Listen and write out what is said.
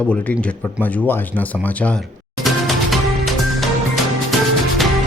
Bulletin ઝટપટમાં જુઓ આજના સમાચાર.